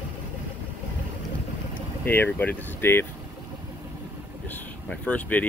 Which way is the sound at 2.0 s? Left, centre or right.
Left.